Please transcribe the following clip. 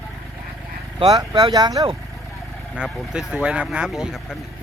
ต่อแปลวยางเร็ว นะครับผมสวยๆนะครับงามดีครับคันนี้